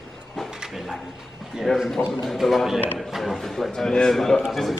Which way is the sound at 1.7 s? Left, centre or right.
Centre.